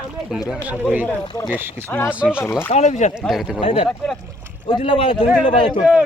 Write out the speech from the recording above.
বন্ধুরা, আশা করি বেশ কিছু মাছ ইনশাল্লাহ দেখাতে পারবো। ওই দিলে বাজে, দুই দিলে বাজে তো।